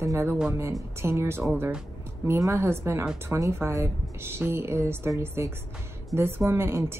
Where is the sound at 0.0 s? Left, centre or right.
Right.